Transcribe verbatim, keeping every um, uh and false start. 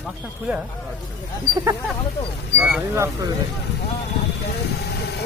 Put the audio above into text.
মাস্কটা খুলে।